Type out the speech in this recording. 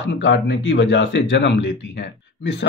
काटने की वजह से जन्म लेती हैं। मिसाल।